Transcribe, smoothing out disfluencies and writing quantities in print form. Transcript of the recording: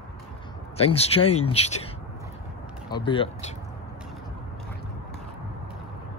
Things changed a bit.